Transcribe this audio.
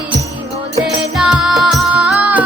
হলে না।